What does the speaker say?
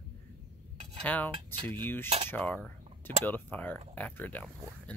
How to use char to build a fire after a downpour. And